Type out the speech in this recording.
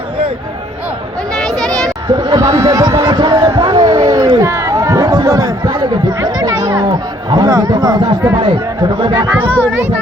ছোট করে বাড়িতে দূরপাল্লা চলে পারে, আবার কিন্তু খরচ আসতে পারে। ছোট করে ব্যাক পাস করে দিয়েছে।